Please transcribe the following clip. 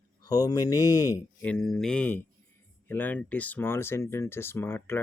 How many? ఎన్ని. ఇలాంటి small sentences.